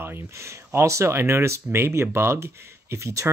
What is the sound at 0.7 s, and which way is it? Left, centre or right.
Speech, right.